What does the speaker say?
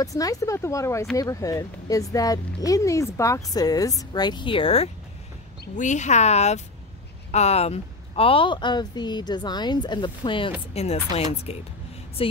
What's nice about the Waterwise neighborhood is that in these boxes right here, we have all of the designs and the plants in this landscape. So